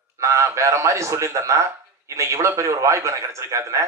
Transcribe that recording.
நான் வேற மாதிரி சொல்லியிருந்தேன்னா இன்னைக்கு இவ்வளவு பெரிய ஒரு வாய்ப்பு எனக்கு கிடைச்சிருக்காதுன்னு.